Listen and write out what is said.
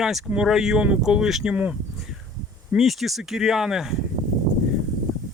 Сокирянському району, колишньому місті Сокиряни.